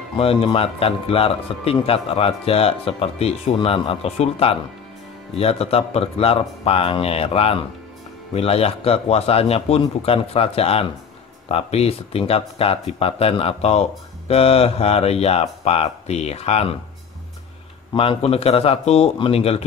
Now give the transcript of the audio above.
Menyematkan gelar setingkat raja seperti Sunan atau Sultan. Ia tetap bergelar pangeran. Wilayah kekuasaannya pun bukan kerajaan, tapi setingkat kadipaten atau keharyapatihan. Mangkunegara I meninggal.